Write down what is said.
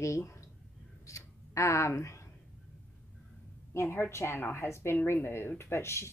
And her channel has been removed, but she